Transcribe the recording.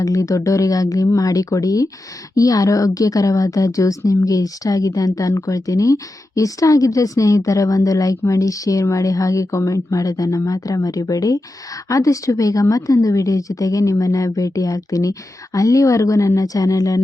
ದೊಡ್ಡವರಿಗಾಗಲಿ ಮಾಡಿಕೊಡಿ. ಈ ಆರೋಗ್ಯಕರವಾದ ಜ್ಯೂಸ್ ನಿಮಗೆ ಇಷ್ಟ ಆಗಿದೆ ಅಂತ ಅಂದ್ಕೊಳ್ತೀನಿ. ಇಷ್ಟ ಆಗಿದ್ದರೆ ಸ್ನೇಹಿತರ, ಒಂದು ಲೈಕ್ ಮಾಡಿ, ಶೇರ್ ಮಾಡಿ, ಹಾಗೆ ಕಾಮೆಂಟ್ ಮಾಡೋದನ್ನು ಮಾತ್ರ ಮರಿಬೇಡಿ. ಆದಷ್ಟು ಬೇಗ ಮತ್ತೊಂದು ವಿಡಿಯೋ ಜೊತೆಗೆ ನಿಮ್ಮನ್ನು ಭೇಟಿ ಆಗ್ತೀನಿ. ಅಲ್ಲಿವರೆಗೂ ನನ್ನ ಚಾನಲನ್ನು.